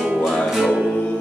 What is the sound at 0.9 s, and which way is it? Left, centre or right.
Music, centre.